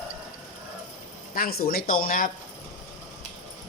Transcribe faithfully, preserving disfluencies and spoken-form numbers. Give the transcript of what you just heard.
ตั้งศูนย์ในตรงนะครับ